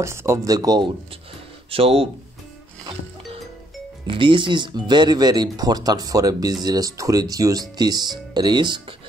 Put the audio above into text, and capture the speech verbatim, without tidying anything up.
Of the goat. So this is very, very important for a business to reduce this risk.